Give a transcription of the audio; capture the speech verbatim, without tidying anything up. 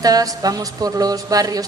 Vamos por los barrios.